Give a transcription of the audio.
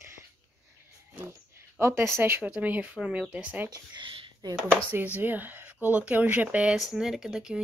Ó o T7, que eu também reformei o T7. Aí, pra vocês verem, ó. Coloquei um GPS nele, que daqui.